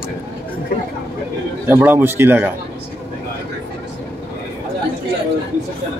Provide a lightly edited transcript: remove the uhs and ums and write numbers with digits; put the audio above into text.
ایہہ بڑا مشکل ہیگا۔